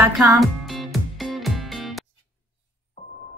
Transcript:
.com.